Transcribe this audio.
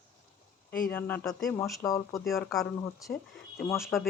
এই রান্নাটাতে মশলা অল্প দেওয়ার কারণ হচ্ছে যে মশলা।